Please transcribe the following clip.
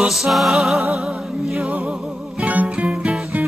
Años.